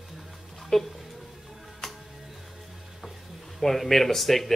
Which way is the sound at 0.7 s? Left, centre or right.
Centre.